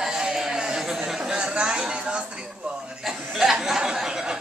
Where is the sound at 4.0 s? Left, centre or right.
Centre.